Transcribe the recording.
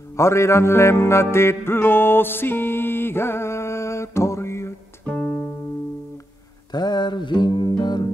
Har redan lämnat det blåsiga torget där vindar.